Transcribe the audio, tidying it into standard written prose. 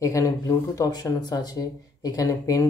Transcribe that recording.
এখানে Bluetooth options আছে, এখানে পেন।